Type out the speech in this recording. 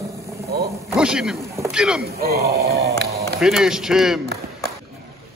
Pushing him. Get him. Finished him.